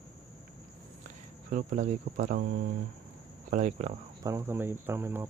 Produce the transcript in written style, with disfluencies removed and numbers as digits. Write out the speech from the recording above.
Pero palagay ko lang, parang may mga